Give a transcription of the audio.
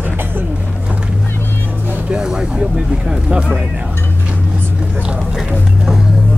Yeah, right field may be kind of tough right now.